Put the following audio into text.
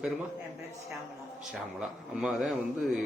பேருமா? என் பேர் ஷியாமலா. ஷியாமலா அம்மா தான் வந்து.